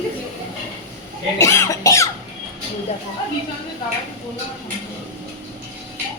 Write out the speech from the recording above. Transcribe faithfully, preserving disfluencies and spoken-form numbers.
দেখো।